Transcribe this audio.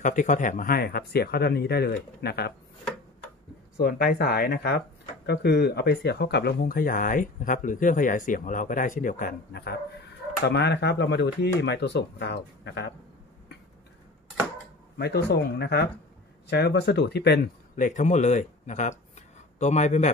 ครับที่เขาแถมมาให้ครับ เสียบเข้าด้านนี้ได้เลยนะครับ ส่วนปลายสายนะครับ ก็คือเอาไปเสียบเข้ากับลำโพงขยายนะครับ หรือเครื่องขยายเสียงของเราก็ได้เช่นเดียวกันนะครับ ต่อมานะครับเรามาดูที่ไมค์ตัวส่งของเรานะครับ ไมค์ตัวส่งนะครับ ใช้วัสดุที่เป็นเหล็กทั้งหมดเลยนะครับ ตัวไมค์เป็นแบบ